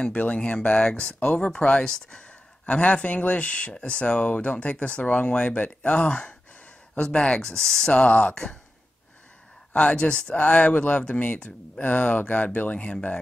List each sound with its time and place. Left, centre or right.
0.0 s speech: left
2.6 s speech: left; by 7.9 s centre
7.9 s speech: left
9.8 s speech: left